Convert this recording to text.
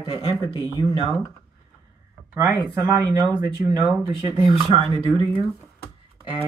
The empathy, you know, right? Somebody knows that you know the shit they was trying to do to you. And